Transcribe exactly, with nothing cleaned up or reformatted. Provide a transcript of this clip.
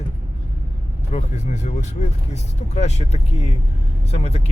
Трохи знизили швидкість. Ну, краще такі, саме такі.